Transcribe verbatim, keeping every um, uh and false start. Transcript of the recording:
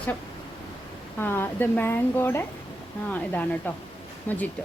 ആ, ഇത് മാംഗോയുടെ ഇതാണ് കേട്ടോ, മൊജിറ്റോ.